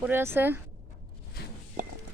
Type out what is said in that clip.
পড়ে আছে।